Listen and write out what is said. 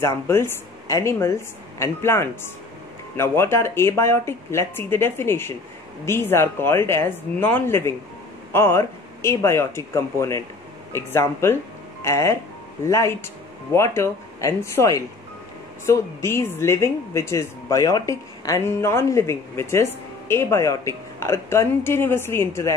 Examples, animals and plants. Now what are abiotic? Let's see the definition. These are called as non-living or abiotic component. Example, air, light, water and soil. So these living, which is biotic, and non-living, which is abiotic, are continuously interacting.